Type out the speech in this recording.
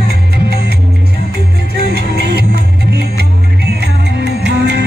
জগত জননী মাকে করে আহ্বান।